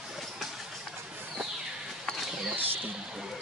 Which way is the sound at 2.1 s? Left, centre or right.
Centre.